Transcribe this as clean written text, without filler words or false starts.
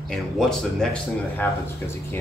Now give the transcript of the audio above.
And what's the next thing that happens because he can't